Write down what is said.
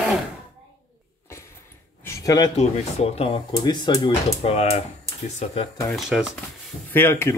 És ha leturmixoltam, akkor visszagyújtok alá, visszatettem, és ez fél kiló.